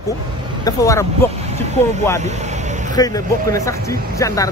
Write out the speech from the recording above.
Dafa war a bokk ci convoi bi, xëy na bokk na sax ci gendarme.